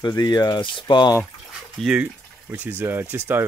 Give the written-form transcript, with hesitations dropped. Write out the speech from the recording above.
For the Spa Ute, which is just over.